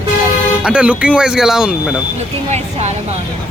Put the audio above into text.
అంటే లుకింగ్ వైజ్గా ఎలా ఉంది madam? Looking wise చాలా బాగుంది.